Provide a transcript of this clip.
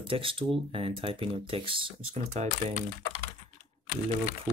Text tool and type in your text. I'm just going to type in Liverpool.